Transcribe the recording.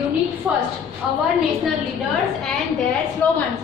Unit first, our national leaders and their slogans.